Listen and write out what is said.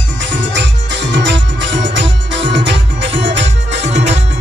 (no speech)